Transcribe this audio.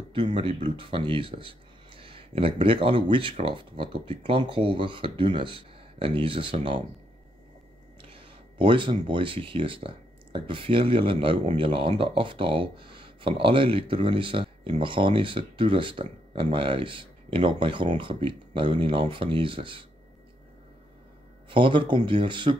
Toe met die bloed van Jesus. En ek breek alle witchcraft wat op die klankgolwe gedoen is in Jesus se naam. Boys en boysie geeste, ek beveel julle nou om julle hande af te haal van alle elektroniese en meganiese toerusting in my huis en op my grondgebied, nou in die naam van Jesus. Vader, kom deursoek.